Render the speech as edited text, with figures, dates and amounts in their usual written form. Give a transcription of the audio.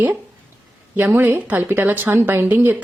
यामुळे थालीपीठाला छान बाइंडिंग येतं.